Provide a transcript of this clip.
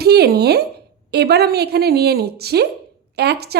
উঠিয়ে নিয়ে এবার আমি এখানে নিয়ে নিচ্ছি 1 চা।